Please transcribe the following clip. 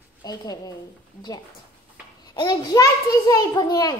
AKA Jet. And a jet is a banana.